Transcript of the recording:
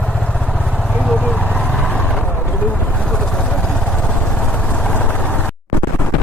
এই রোডে।